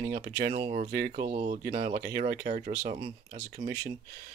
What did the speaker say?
Up a general or a vehicle or, you know, like a hero character or something as a commission.